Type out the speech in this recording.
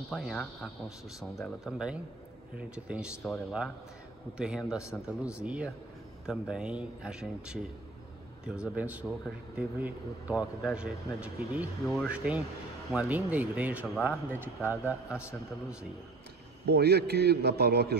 Acompanhar a construção dela também. A gente tem história lá, o terreno da Santa Luzia também, a gente, Deus abençoou, que a gente teve o toque da gente na adquirir, e hoje tem uma linda igreja lá dedicada a Santa Luzia. Bom, e aqui na paróquia